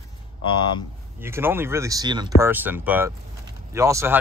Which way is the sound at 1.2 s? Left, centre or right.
Centre.